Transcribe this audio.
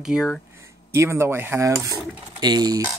Gear, even though I have a